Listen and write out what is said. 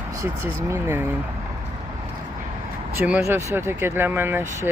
Всі ці зміни. Чи може все-таки для мене ще